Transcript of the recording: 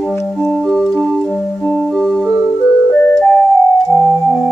(no speech)